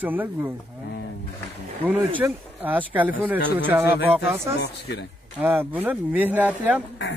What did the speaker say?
So'mlik go'ng. Buning uchun shu Kaliforniya cho'chani boqasiz. Boqish kerak. Ha, buni mehnati ham.